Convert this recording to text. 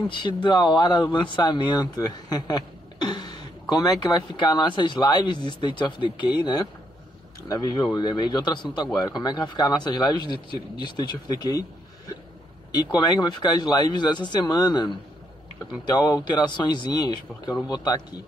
Da hora do lançamento. Como é que vai ficar nossas lives de State of Decay, né? Eu lembrei de outro assunto agora. Como é que vai ficar nossas lives de State of Decay? E como é que vai ficar as lives dessa semana? Eu tenho até alteraçõezinhas, porque eu não vou estar aqui.